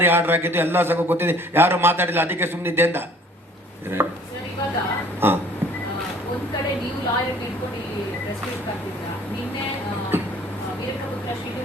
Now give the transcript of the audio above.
Order ಆಗಿದ್ದು ಎಲ್ಲ ಸಂಘ ಗೊತ್ತಿದೆ, ಯಾರು ಮಾತಾಡಿಲ್ಲ, ಅದಕ್ಕೆ ಸುಮ್ಮನಿದ್ದೆ ಅಂತ. ಸರ್, ಇವಾಗ ಒಂದ್ ಕಡೆ ನೀವು ಲಾಯರ್ ಇಟ್ಕೊಂಡು ಇಲ್ಲಿ ಪ್ರೆಸ್ ಮೀಟ್ ಕರ್ತಿದ್ರ. ನಿನ್ನೆ ವೀರಪುತ್ರ ಶ್ರೀಧರ್.